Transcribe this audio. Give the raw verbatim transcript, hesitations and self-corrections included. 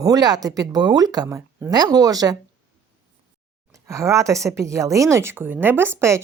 Гуляти під бурульками негоже. Гратися під ялиночкою небезпечно.